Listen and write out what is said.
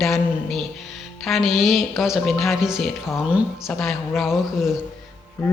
ดันนี่ท่านี้ก็จะเป็นท่าพิเศษของสไตล์ของเราก็คือ